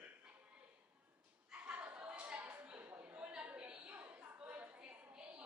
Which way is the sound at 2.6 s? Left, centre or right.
Right.